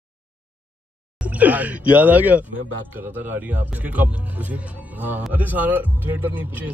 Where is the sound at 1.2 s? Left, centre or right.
Centre.